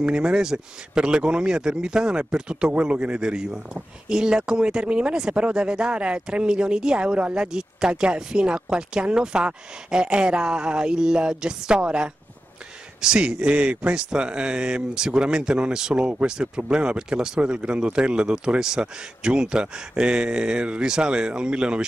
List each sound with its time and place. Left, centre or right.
0.0 s speech: centre